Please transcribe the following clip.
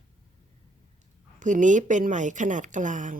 ผืนนี้เป็นไหมขนาดกลาง